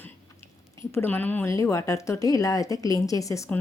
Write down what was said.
ఇప్పుడు మనం only water తోటి ఇలా అయితే క్లీన్ చేసేసుకుంటాం.